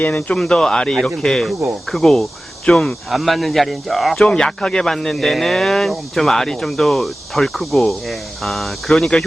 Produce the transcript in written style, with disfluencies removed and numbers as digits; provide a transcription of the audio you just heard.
좀 더 알이 이렇게 좀 더 크고. 크고 좀 안 맞는 자리는 조금 좀 약하게 받는 데는 예, 조금 덜 크고. 좀 알이 좀 더 덜 크고. 예. 아, 그러니까.